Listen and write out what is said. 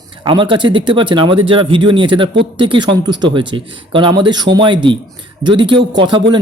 আমার কাছে দেখতে পাচ্ছেন, আমাদের যারা ভিডিও নিয়েছে তারা প্রত্যেকেই সন্তুষ্ট হয়েছে, কারণ আমাদের সময় দিই। যদি কেউ কথা বলে।